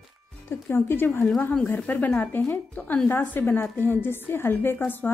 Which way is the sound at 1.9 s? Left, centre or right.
Left.